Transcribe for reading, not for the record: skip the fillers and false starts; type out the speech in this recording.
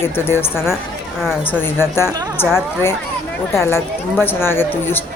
ಇತ್ತು ದೇವಸ್ಥಾನ, ಸಾರಿ ರಥ, ಜಾತ್ರೆ, ಊಟ ಎಲ್ಲ ತುಂಬ ಚೆನ್ನಾಗಿತ್ತು. ಎಷ್ಟು.